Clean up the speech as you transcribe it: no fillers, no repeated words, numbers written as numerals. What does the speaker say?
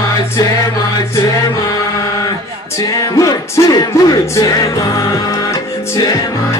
Тема, тема, тема, тема, тема, тема.